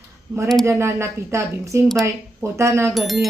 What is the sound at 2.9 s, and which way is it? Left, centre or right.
Speech, centre.